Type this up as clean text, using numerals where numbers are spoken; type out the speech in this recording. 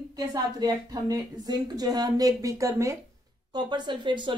के साथ रिएक्ट, हमने जिंक जो है हमने एक बीकर में कॉपर सल्फेट।